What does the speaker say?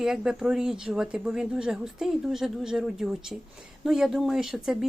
Якби проріджувати, бо він дуже густий і дуже-дуже родючий. Ну, я думаю, що це більше.